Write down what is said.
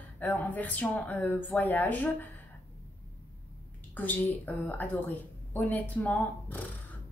En version voyage que j'ai adoré. Honnêtement.